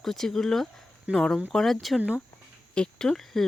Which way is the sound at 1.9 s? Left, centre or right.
Right.